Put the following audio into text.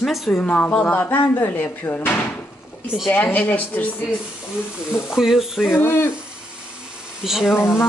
Suyu mu abla? Vallahi ben böyle yapıyorum. İsteyen eleştirsin. Bu kuyu suyu. Bir şey olmaz.